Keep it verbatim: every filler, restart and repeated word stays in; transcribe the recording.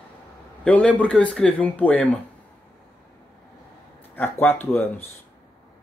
Eu lembro que eu escrevi um poema há quatro anos.